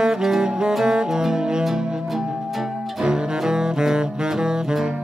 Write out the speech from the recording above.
(no speech)